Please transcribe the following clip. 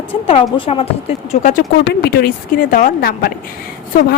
তারা অবশ্যই আমাদের সাথে যোগাযোগ করবেন ভিডিওর স্ক্রিনে দেওয়ার নাম্বারে। সো।